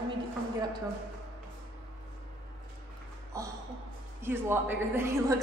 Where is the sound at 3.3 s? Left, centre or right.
Centre.